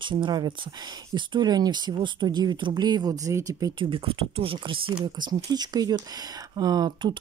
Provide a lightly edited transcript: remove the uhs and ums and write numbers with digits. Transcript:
Нравится. И стоили они всего 109 рублей вот за эти 5 тюбиков. Тут тоже красивая косметичка идет. Тут